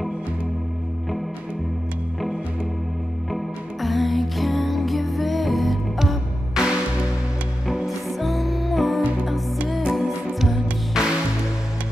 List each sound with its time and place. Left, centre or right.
3.3 s music: centre
6.6 s music: right
7.8 s music: centre
10.9 s music: right